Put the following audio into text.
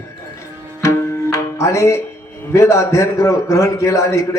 आणि वेद अध्ययन ग्रहण केलं आणि इकडे.